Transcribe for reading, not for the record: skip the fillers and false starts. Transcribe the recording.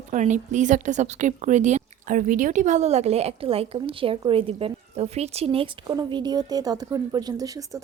করেনি, প্লিজ একটা সাবস্ক্রাইব করে দিন। আর ভিডিওটি ভালো লাগলে একটা like, comment, share করে দিবেন। তো ফিরছি নেক্সট কোনো ভিডিওতে, ততক্ষণ পর্যন্ত সুস্থ।